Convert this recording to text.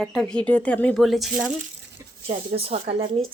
একটা ভিডিওতে আমি বলেছিলাম যে আজকে সকালে আমি